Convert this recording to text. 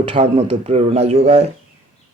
ওঠার মতো প্রেরণা যোগায়।